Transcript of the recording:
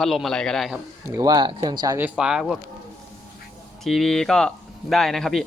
พัดลมอะไรก็ได้ครับ หรือว่าเครื่องใช้ไฟฟ้าพวก ทีวีก็ได้นะครับพี่